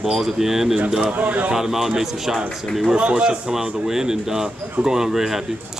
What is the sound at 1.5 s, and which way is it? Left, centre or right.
Speech, centre.